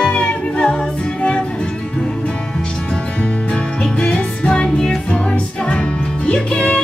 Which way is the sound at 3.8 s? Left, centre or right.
Centre.